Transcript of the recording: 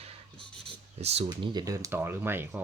สูตรนี้จะเดินต่อหรือไม่ก็